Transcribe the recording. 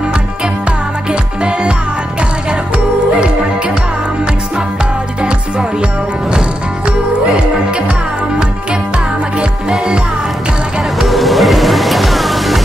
Makeba, makeba, gotta get a ooh, makeba makes my body dance for you. Ooh, makeba, makeba, makeba, gotta get a ooh, makeba.